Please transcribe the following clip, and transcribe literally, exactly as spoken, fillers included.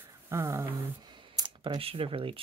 Um, but I should have really